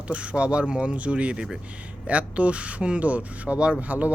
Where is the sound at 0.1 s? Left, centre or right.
Right.